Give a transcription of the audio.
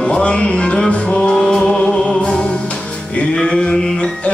Wonderful in.